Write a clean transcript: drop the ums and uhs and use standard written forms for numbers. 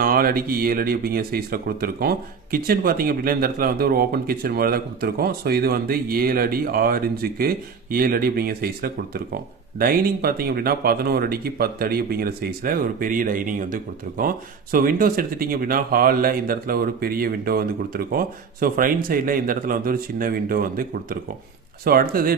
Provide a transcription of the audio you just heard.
4 அடிக்கு 7 அடி அப்படிங்கிற சைஸில் கொடுத்துருக்கோம். கிச்சன் பார்த்தீங்க அப்படின்னா இந்த இடத்துல வந்து ஒரு ஓப்பன் கிச்சன் மாதிரி தான் கொடுத்துருக்கோம். ஸோ இது வந்து 7 அடி 6 இன்ச்சுக்கு 7 அடி அப்படிங்கிற சைஸில் கொடுத்துருக்கோம். டைனிங் பார்த்தீங்க அப்படின்னா 11 அடிக்கு 10 அடி அப்படிங்கிற சைஸில் ஒரு பெரிய டைனிங் வந்து கொடுத்துருக்கோம். ஸோ விண்டோஸ் எடுத்துட்டிங்க அப்படின்னா ஹாலில் இந்த இடத்துல ஒரு பெரிய விண்டோ வந்து கொடுத்துருக்கோம். ஸோ ஃப்ரண்ட் சைடில் இந்த இடத்துல வந்து ஒரு சின்ன விண்டோ வந்து கொடுத்துருக்கோம். ஸோ அடுத்தது.